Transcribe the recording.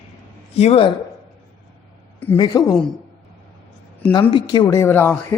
இவர் மிகவும் நம்பிக்கை உடையவராக.